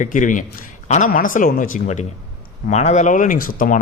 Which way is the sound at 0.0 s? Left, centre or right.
Left.